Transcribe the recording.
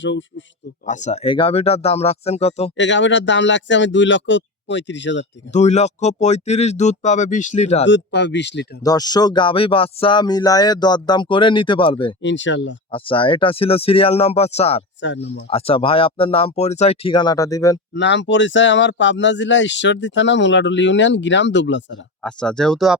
সুস্থ। আচ্ছা, এই গাভীটার দাম রাখছেন কত? এই গাভীটার দাম লাগছে আমি 2,35,000 টাকা। 2,35,000, দুধ পাবে 20 লিটার। দুধ পাবে 20 লিটার। দর্শক গাভী বাচ্চা মিলায়ে দরদাম করে নিতে পারবে। ইনশাল্লাহ। আচ্ছা, এটা ছিল সিরিয়াল নাম্বার 4। 4 নম্বর। আচ্ছা ভাই, আপনার নাম পরিচয় ঠিকানাটা দিবেন। নাম পরিচয় আমার পাবনা জেলা ঈশ্বরদী থানা মুলাডুলি ইউনিয়ন গ্রাম দুবলাছড়া। আচ্ছা, যেহেতু।